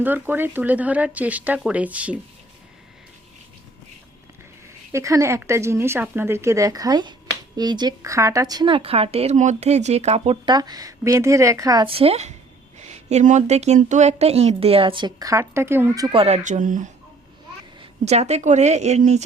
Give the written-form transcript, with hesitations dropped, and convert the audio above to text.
সুন্দর করে তুলে ধরার চেষ্টা করেছি। এখানে একটা জিনিস আপনাদেরকে দেখাই, এই যে খাট আছে না, খাটের মধ্যে যে কাপড়টা বেঁধে রাখা আছে, এর মধ্যে কিন্তু একটা ইট দেয়া আছে খাটটাকে উঁচু করার জন্য, যাতে করে এর নিচে।